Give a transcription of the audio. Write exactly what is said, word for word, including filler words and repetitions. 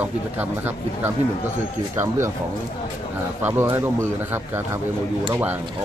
สองกิจกรรมนะครับ กิจกรรมที่ หนึ่ง ก็คือกิจกรรมเรื่องของ ความร่วมไม้ร่วมมือนะครับ การทำ เอ็ม โอ ยู ระหว่าง